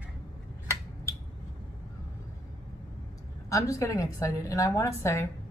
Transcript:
I'm just getting excited, and I want to say